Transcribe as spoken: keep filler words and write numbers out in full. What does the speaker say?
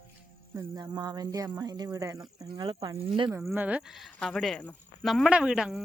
നിന്ന് അമ്മാവന്റെ അമ്മായിന്റെ വീടായിരുന്നു. ഞങ്ങൾ പണ്ട് നിന്നത് അവിടെയായിരുന്നു. നമ്മുടെ വീട്.